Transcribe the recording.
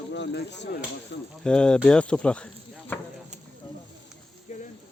Buranın mevkisi öyle baksana. He, beyaz toprak.